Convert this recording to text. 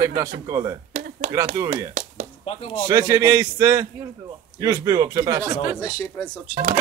W naszym kole. Gratuluję. Trzecie miejsce. Już było. Już było, przepraszam. Prezesie, prezes.